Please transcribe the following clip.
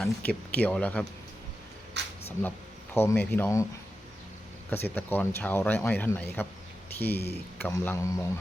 เก็บเกี่ยวแล้วครับ สำหรับพ่อแม่พี่น้อง เกษตรกรชาวไร่อ้อยท่านไหนครับ ที่กำลังมอง